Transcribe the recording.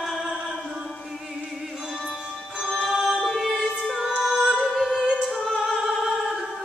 Appears, promise from eternal.